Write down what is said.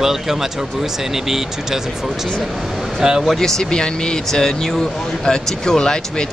Welcome at our booth, NAB 2014. What you see behind me, it's a new Tiko lightweight